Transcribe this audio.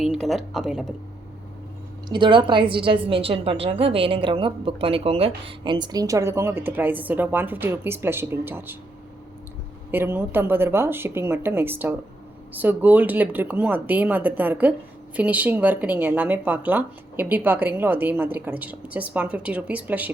Green colour available. இதோட price details mention பண்ணுறாங்க. வேணுங்கிறவங்க புக் பண்ணிக்கோங்க. அண்ட் ஸ்க்ரீன்ஷாட் எடுத்துக்கோங்க வித் ப்ரைஸஸோட. ₹150 plus shipping charge. வெறும் 150 ரூபா, ஷிப்பிங் மட்டும் எக்ஸ்ட்ரா வரும். ஸோ கோல்டில் எப்படி இருக்குமோ அதே மாதிரி தான் இருக்குது. ஃபினிஷிங் ஒர்க் நீங்கள் எல்லாமே பார்க்கலாம். எப்படி பார்க்குறீங்களோ அதே மாதிரி கிடச்சிரும். Just ₹150 plus.